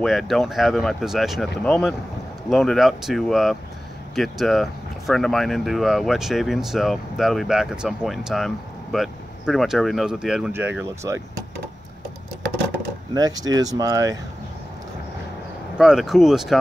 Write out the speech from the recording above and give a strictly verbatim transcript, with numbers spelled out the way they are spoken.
Way I don't have in my possession at the moment. Loaned it out to uh, get uh, a friend of mine into uh, wet shaving, so that'll be back at some point in time. But pretty much everybody knows what the Edwin Jagger looks like. Next is my probably the coolest